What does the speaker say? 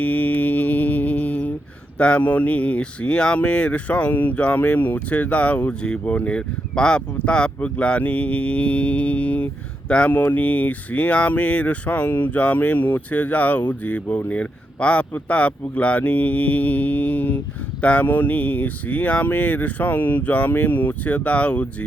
তেমনি সিয়ামের সংযমে মুছে দাও জীবনের পাপ তাপ গ্লানি। তেমনি সিয়ামের সংযমে মুছে যাও জীবনের পাপ তাপ গ্লানি। তেমনি সিয়ামের সংযমে মুছে দাও।